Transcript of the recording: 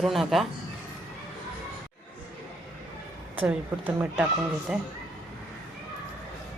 नका. चवीपुरतं मीठ टाकून घेते.